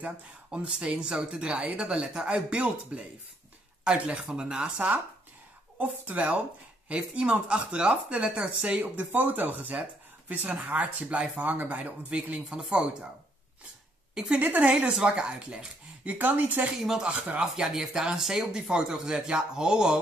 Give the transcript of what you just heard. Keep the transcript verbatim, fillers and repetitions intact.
Om de steen zo te draaien dat de letter uit beeld bleef. Uitleg van de NASA. Oftewel, heeft iemand achteraf de letter C op de foto gezet of is er een haartje blijven hangen bij de ontwikkeling van de foto? Ik vind dit een hele zwakke uitleg. Je kan niet zeggen iemand achteraf, ja, die heeft daar een C op die foto gezet. Ja, ho ho.